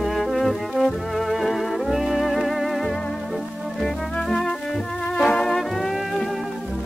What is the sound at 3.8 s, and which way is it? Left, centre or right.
Music, centre.